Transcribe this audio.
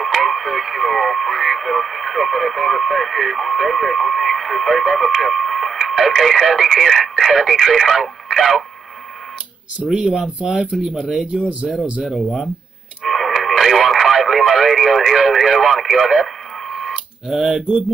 Golf Kilo 306, operator Frank, good day, good X, bye bye, Bastian. Okay, 72, 73 Frank, ciao. 315 Lima Radio 001. 315 Lima Radio 001, QRZ. Good.